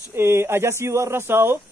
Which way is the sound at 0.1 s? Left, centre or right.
Right.